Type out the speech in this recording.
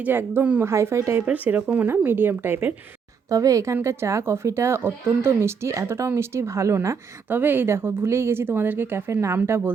যে একদম হাইফাই টাইপের সেরকমও না, মিডিয়াম টাইপের। তবে এখানকার চা কফিটা অত্যন্ত মিষ্টি, এতটাও মিষ্টি ভালো না। তবে এই দেখো, ভুলেই গেছি তোমাদেরকে ক্যাফের নামটা বলতে।